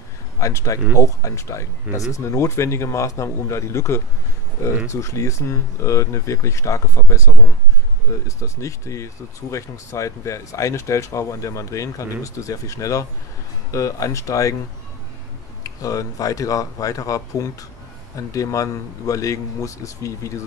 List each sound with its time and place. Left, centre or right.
0.4 s a man's voice: left
8.3 s a man's voice: left
15.6 s a man's voice: left